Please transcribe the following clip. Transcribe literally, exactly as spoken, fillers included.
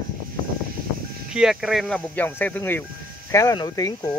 Kia Carens là một dòng xe thương hiệu khá là nổi tiếng của.